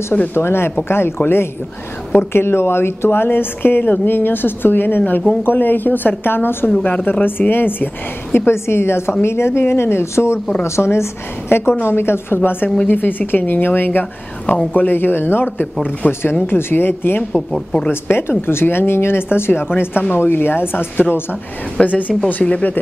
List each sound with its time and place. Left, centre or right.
0.3 s a woman's voice: left
6.8 s a woman's voice: left
14.4 s speech: left
16.1 s a woman's voice: left
17.2 s a woman's voice: centre
18.0 s a woman's voice: left
21.8 s speech: left